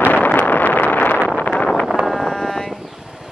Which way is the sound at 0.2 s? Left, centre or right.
Left.